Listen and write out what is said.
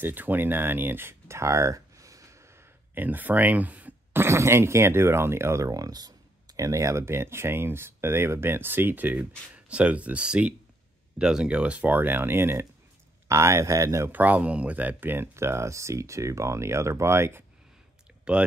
The 29-inch tire in the frame, and you can't do it on the other ones. And they have a bent chains, they have a bent seat tube, so the seat doesn't go as far down in it. I have had no problem with that bent seat tube on the other bike, but